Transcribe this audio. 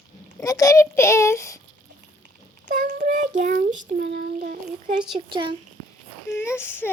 Ne garip bir ev. Ben buraya gelmiştim herhalde. Yukarı çıkacağım. Nasıl?